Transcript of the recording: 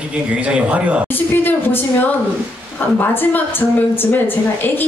이게 굉장히 화려한. 뮤직비디오를 보시면 한 마지막 장면쯤에 제가 애기.